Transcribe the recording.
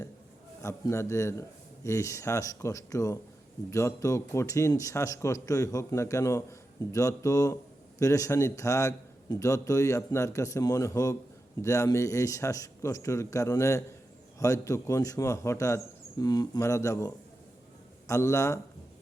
আপনাদের এই শ্বাসকষ্ট যত কঠিন শ্বাসকষ্টই হোক না কেন, যত পেরেশানি থাক, যতই আপনার কাছে মনে হোক যে আমি এই শ্বাসকষ্টের কারণে হয়তো কোন সময় হঠাৎ মারা যাব, আল্লাহ।